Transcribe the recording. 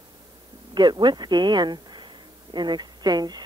get whiskey and in exchange.